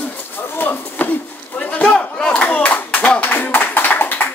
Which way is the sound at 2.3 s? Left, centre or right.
Left.